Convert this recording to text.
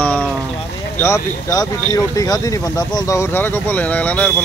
چاہ پیتی، روٹی کھادی نہیں بندہ بھلدا، ہور سارا کجھ بھل جاندا اگلا کہندا یار۔